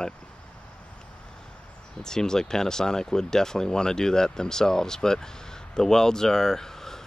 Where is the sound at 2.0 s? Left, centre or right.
Centre.